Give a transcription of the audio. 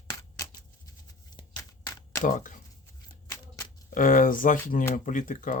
Так. Західня політика.